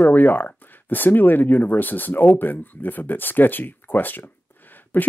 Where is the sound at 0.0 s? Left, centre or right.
Left.